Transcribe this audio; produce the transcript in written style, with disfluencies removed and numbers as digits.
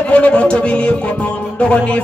Bolo bɔ tobili kɔnɔ n dɔgɔnin.